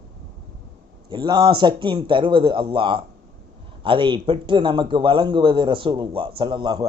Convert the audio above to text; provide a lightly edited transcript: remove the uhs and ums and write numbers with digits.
எல்லா சக்தியும் தருவது அல்லாஹ், அதை பெற்று நமக்கு வழங்குவது ரசூலுல்லாஹ் ஸல்லல்லாஹு.